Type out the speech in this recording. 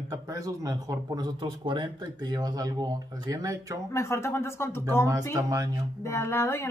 Pesos, mejor pones otros 40 y te llevas algo recién hecho. Mejor te juntas con tu de más compi tamaño. De al lado y en